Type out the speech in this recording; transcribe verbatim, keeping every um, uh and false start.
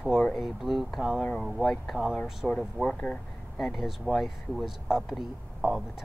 For a blue-collar or white-collar sort of worker, and his wife, who was uppity all the time.